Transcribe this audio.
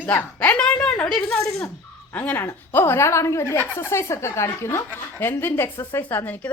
ഇതാ, വേണ്ട വേണ്ട വേണ്ട, അവിടെ ഇരുന്നു, അവിടെ ഇരുന്നു. അങ്ങനാണ്. ഓ, ഒരാളാണെങ്കിൽ വലിയ എക്സസൈസ് ഒക്കെ കാണിക്കുന്നു. എന്തിന്റെ എക്സസൈസ് ആണെന്ന് എനിക്ക്.